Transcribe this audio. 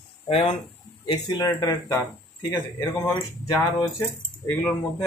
যেমন এক্সিলারেটরের তার, ঠিক আছে, এরকমভাবে যা রয়েছে এগুলোর মধ্যে।